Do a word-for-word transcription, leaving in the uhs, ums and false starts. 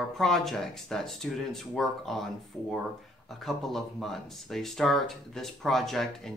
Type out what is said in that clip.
Projects that students work on for a couple of months. They start this project in